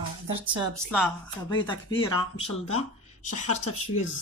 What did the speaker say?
درت بصله بيضة كبيرة مشلضه، شحرتها بشوية.